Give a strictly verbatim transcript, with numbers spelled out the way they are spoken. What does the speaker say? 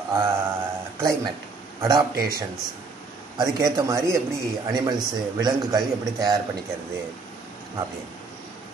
Climate adaptations, அதுக்கேற்ற மாதிரி எப்படி அனிமல்ஸு, விலங்குகள் எப்படி தயார் பண்ணிக்கிறது அப்படின்னு.